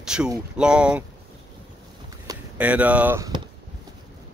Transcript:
Too long. And